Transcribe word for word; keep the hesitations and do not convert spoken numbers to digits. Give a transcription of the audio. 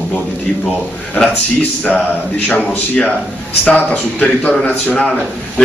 Di tipo razzista, diciamo, sia stata sul territorio nazionale.